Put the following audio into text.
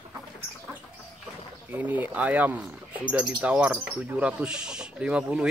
Ini ayam sudah ditawar 750.